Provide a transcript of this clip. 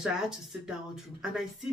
So I had to sit down all through, and I see.